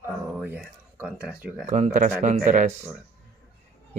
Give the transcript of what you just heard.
Oh ya, kontras juga. Kontras, kontras.